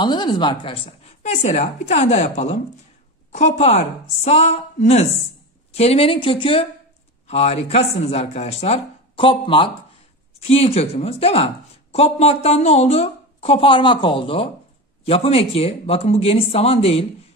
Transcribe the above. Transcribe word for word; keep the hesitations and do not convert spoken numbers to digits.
Anladınız mı arkadaşlar? Mesela bir tane daha yapalım. Koparsanız. Kelimenin kökü harikasınız arkadaşlar. Kopmak. Fiil kökümüz değil mi? Kopmaktan ne oldu? Koparmak oldu. Yapım eki. Bakın bu geniş zaman değil.